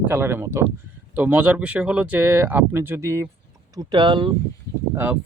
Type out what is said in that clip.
কালারের মতো। তো মজার বিষয় হলো যে আপনি যদি টোটাল